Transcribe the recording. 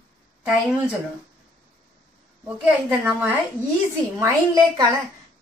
டைம்னு சொல்லணும். ஓகே, இதை நம்ம ஈஸி மைண்ட்லே.